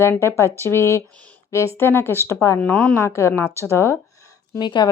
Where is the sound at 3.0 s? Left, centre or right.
Left.